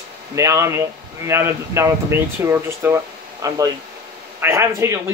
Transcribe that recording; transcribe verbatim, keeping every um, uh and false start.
Now I'm now that now that the main two are just doing it, I'm like, I haven't taken a leap.